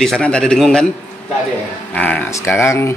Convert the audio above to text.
Di sana tak ada dengung kan? Tak ada. Nah, sekarang.